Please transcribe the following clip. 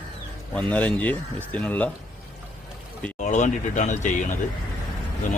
1.5 inch വിസ്തീർണമുള്ള solvent ഇട്ടിട്ടാണ് ഇത് ചെയ്യണത്. ഇത്.